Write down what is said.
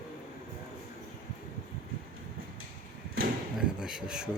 Arkadaşlar şu.